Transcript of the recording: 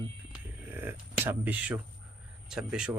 2600।